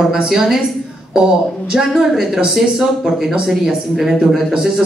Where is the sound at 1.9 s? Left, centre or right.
Centre.